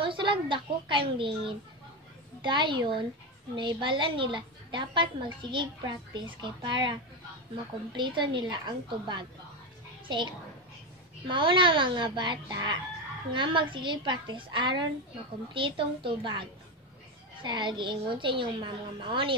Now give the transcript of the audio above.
Sila dako kayong lingin. Dayon, naibala nila dapat magsigig practice kay para makumpleto nila ang tubag. Sa mao na mga bata nga magsigig practice aron makumpletong tubag. Sa giingon sa inyong ma'am nga mao ni.